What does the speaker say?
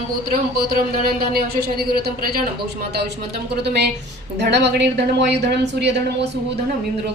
पुत्रं पौत्रं धनं धान्य अशोषादि करोतं प्रजानं पौष्माता आयुष्मन्तं करोतु मे. धनमग्निर्धनं वायुधनं सूर्यधनं वसुः धनम् इंद्रो.